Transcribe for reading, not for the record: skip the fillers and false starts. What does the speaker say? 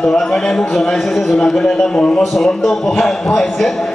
দৰা কইনাই মোক জনাইছে যে জোনাকলৈ এটা মৰমৰ চলন্ত উপহাৰ আগবঢ়াইছে।